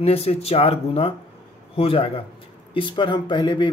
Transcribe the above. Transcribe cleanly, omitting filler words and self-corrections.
से 4 गुना हो जाएगा। इस पर हम पहले भी।